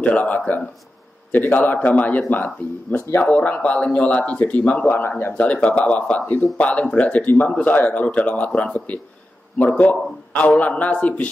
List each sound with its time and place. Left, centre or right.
0.0 s speech: left